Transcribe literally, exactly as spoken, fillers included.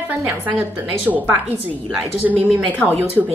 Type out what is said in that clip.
分两三个等内是我爸一直以来就是明明没看我 YouTube。